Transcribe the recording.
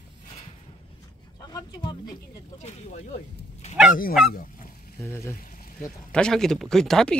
장갑 치고 하면 되겠네. 아, 형님 자, 자, 자. 다시 한 개 더, 그 다.